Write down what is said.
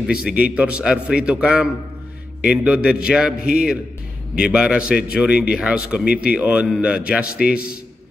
Investigators are free to come and do their job here, Guevarra said during the House Committee on Justice.